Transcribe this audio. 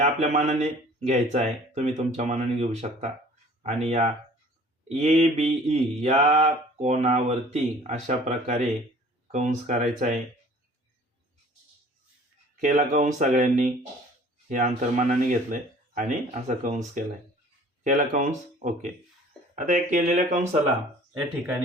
आपल्या मनाने घ्यायचं आहे, तुम्ही तुमच्या मनाने घेऊ शकता. आणि या ABE या कोनावरती अशा प्रकारे कंस करायचा आहे. केला कंस सगळ्यांनी? हे अंतर मनाने घेतलंय आणि असा कंस केलाय. केला कंस, ओके. आता या केलेल्या कंसाला या ठिकाणी.